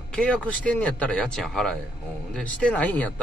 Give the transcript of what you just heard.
契約してんねやったら家賃払え。で、してないんやった。